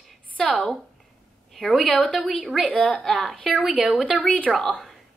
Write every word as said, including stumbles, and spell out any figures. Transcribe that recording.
So here we go with the re, uh, uh, here we go with the redraw.